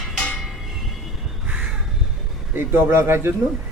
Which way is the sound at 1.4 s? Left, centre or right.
Centre.